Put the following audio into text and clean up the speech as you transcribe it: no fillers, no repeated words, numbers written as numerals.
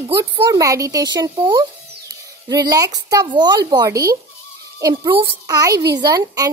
Good for meditation pose, relax the whole body, improves eye vision and